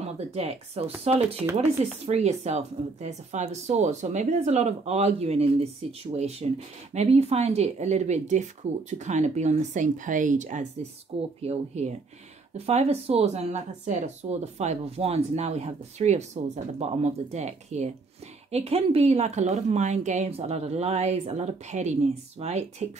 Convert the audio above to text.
Of the deck. So solitude, what is this? Free yourself. Oh, there's a Five of Swords. So maybe there's a lot of arguing in this situation. Maybe you find it a little bit difficult to kind of be on the same page as this Scorpio here. The Five of Swords, and like I said, I saw the Five of Wands, and now we have the Three of Swords at the bottom of the deck here. It can be like a lot of mind games, a lot of lies, a lot of pettiness, right? Tick.